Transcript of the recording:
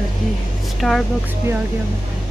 जी Starbucks भी आ गया।